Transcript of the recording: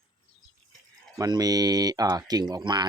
มันมีกิ่งออกมา